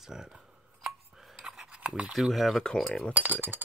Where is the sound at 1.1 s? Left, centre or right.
Centre.